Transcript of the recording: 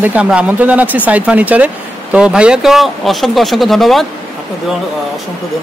আমরা আমন্ত্রণ জানাচ্ছি সাইদ ফার্নিচারে। তো ভাইয়াকেও অসংখ্য অসংখ্য ধন্যবাদ। আপনাদের অসংখ্য।